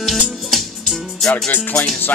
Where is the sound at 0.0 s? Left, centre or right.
Centre.